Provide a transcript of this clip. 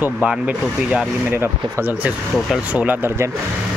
92 टोपी जा रही है मेरे रब के फजल से, टोटल 16 दर्जन।